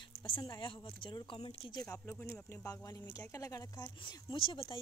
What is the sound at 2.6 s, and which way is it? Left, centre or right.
Speech, left.